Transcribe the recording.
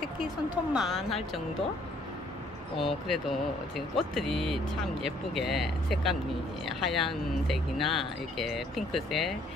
새끼 손톱만 할 정도? 그래도 지금 꽃들이 참 예쁘게 색감이 하얀색이나 이렇게 핑크색.